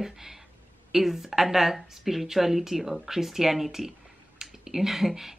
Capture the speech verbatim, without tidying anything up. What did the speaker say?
Is under spirituality or Christianity. You know,